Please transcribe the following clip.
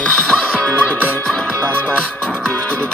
Dance, bop, bop, cruise to the.